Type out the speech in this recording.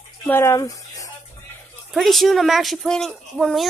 But, pretty soon I'm actually planning, when we